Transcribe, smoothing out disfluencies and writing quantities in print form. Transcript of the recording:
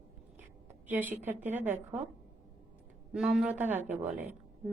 প্রিয় শিক্ষার্থীরা দেখো, নম্রতা কাকে বলে?